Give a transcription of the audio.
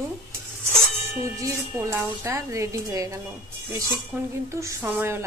সুজির পোলাওটা রেডি হয়ে গেল। বেশিক্ষণ কিন্তু সময়ও।